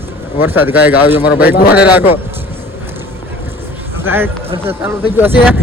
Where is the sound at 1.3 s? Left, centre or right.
Left.